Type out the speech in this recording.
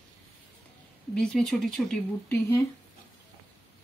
बीच में छोटी छोटी बूटी हैं।